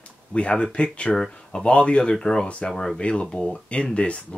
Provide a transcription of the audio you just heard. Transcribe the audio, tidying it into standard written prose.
We have a picture of all the other girls that were available in this